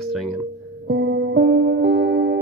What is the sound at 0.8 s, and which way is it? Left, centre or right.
Music, right.